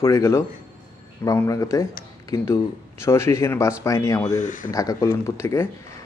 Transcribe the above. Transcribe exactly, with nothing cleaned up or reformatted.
পড়ে গেল ব্রাহ্মণডাঙ্গাতে, কিন্তু সরাসরি সেখানে বাস পাইনি আমাদের ঢাকা কল্যাণপুর থেকে।